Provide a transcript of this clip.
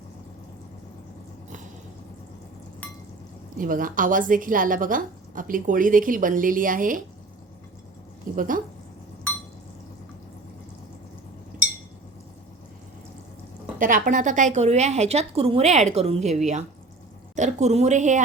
हे बघा, आवाज देखील आला बघा, आपली गोळी देखील बनलेली आहे. ही बघा. तर आपण आता काय करूया, ह्याच्यात कुरमुरे ॲड करून घेऊया. तर कुरमुरे हे